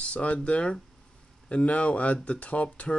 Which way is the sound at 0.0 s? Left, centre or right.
Left.